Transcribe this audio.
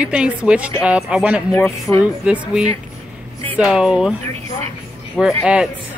Everything switched up. I wanted more fruit this week. So we're at